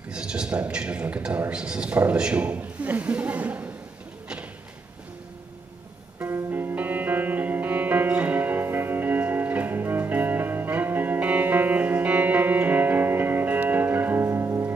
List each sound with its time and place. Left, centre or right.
0.1 s a man's voice: centre
6.2 s music: right